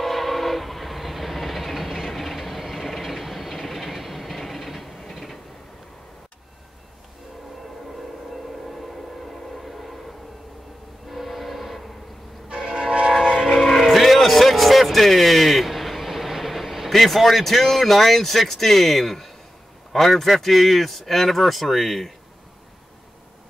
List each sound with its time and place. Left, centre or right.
0.0 s train: centre
8.3 s civil defense siren: centre
11.1 s train: centre
12.5 s train: centre
13.6 s a sound: centre
13.8 s a sound: centre
16.9 s speech: centre